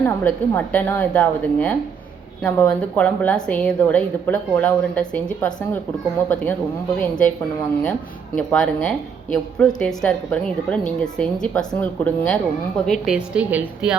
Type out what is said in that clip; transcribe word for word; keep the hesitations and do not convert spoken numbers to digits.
நம்மளுக்கு மட்டனும் இதாகுதுங்க. நம்ம வந்து குழம்புலாம் செய்யறதோட இது போல் கோலா உருண்டை செஞ்சு பசங்களுக்கு கொடுக்கும்போது பார்த்திங்கன்னா ரொம்பவே என்ஜாய் பண்ணுவாங்க. இங்கே பாருங்கள், எவ்வளோ டேஸ்ட்டாக இருக்குது பாருங்கள். இது போல் நீங்கள் செஞ்சு பசங்களுக்கு கொடுங்க, ரொம்பவே டேஸ்ட்டு ஹெல்த்தியாக.